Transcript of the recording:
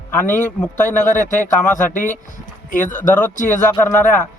आणि मुक्ताईनगर येथे कामासाठी दररोजची ये जा करणाऱ्या.